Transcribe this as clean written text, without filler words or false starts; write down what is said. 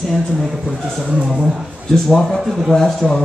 Intend to make a purchase of an album, just walk up to the glass jar.